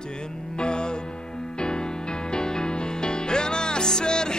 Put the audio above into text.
In mud. And I said,